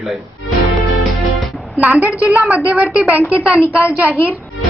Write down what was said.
नांदेड जिल्हा मध्यवर्ती बँकेचा निकाल जाहीर.